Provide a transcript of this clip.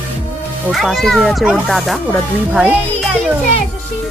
ওর পাশে যে আছে ওর দাদা, ওরা দুই ভাই।